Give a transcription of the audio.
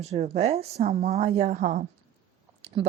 Живе сама Яга.